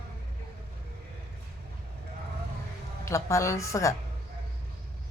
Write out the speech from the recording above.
ఇట్లా పల్సగా.